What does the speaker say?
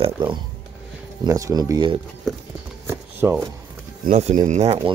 That though, and that's going to be it. So nothing in that one.